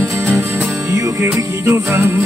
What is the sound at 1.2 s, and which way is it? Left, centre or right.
Music, right.